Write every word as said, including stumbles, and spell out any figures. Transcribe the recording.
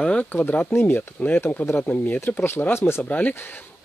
Квадратный метр. На этом квадратном метре в прошлый раз мы собрали.